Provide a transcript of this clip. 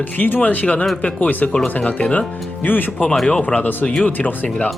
귀중한 시간을 뺏고 있을 걸로 생각되는 뉴 슈퍼마리오 브라더스 U 디럭스입니다.